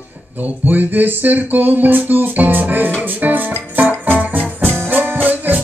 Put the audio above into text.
No puede ser como tú quieres. No puede.